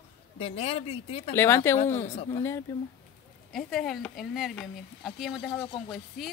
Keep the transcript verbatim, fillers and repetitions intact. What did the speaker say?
De nervio y tripas. Levante un, un nervio, ma. Este es el, el nervio, mire. Aquí hemos dejado con huesito.